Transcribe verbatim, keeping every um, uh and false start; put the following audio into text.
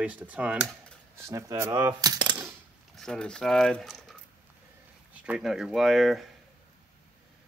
Waste a ton. Snip that off, set it aside, straighten out your wire.